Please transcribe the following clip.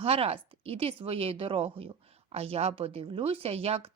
Гаразд, іди своєю дорогою, а я подивлюся, як